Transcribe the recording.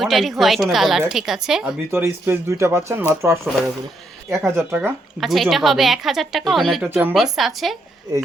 ওইটারই white colour, ঠিক আছে। আর ভিতরে স্পেস দুইটা পাচ্ছেন মাত্র 800 টাকা করে। 1000 টাকা। আচ্ছা, এটা হবে 1000 টাকা, অনলি 2 পিস আছে।